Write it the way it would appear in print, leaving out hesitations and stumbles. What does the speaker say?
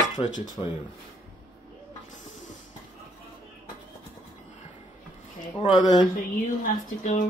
Stretch it for you. Okay. All right then. So you have to go.